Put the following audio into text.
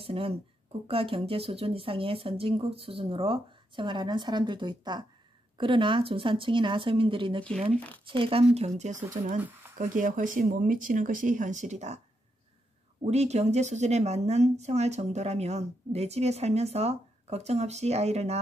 에서는 국가 경제 수준 이상의 선진국 수준으로 생활하는 사람들도 있다. 그러나 중산층이나 서민들이 느끼는 체감 경제 수준은 거기에 훨씬 못 미치는 것이 현실이다. 우리 경제 수준에 맞는 생활 정도라면 내 집에 살면서 걱정 없이 아이를 낳아.